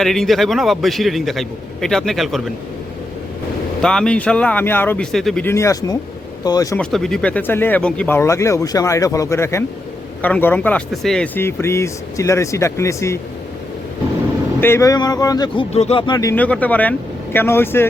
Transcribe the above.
Reading দেখাইবো না বা বেশি রিডিং দেখাইবো, এটা আপনি খেয়াল করবেন। তো আমি ইনশাল্লাহ আরও বিস্তারিত ভিডিও নিয়ে আসবো। তো এই সমস্ত ভিডিও পেতে চাইলে এবং কি ভালো লাগলে অবশ্যই আমার আইডিয়া ফলো করে রাখেন, কারণ গরমকাল আসতেছে, AC, fridge, chiller AC, ducting AC. তো এইভাবে মনে করেন যে খুব দ্রুত আপনারা নির্ণয় করতে পারেন কেন হয়েছে।